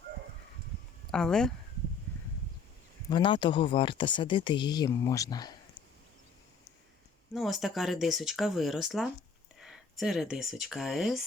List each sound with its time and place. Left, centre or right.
1.1 s speech: centre
3.1 s speech: centre
7.3 s speech: centre